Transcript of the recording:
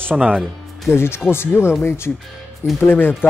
Concessionária. Que a gente conseguiu realmente implementar.